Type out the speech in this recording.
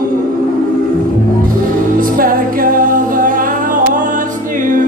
It's about a girl that I once knew.